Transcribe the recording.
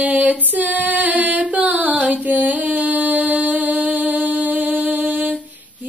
Цепайте.